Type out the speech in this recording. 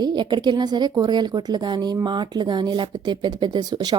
ఎక్కడికి వెళ్ళినా సరే కూరగాయల కొట్లు కానీ, మార్ట్లు కానీ, లేకపోతే పెద్ద పెద్ద.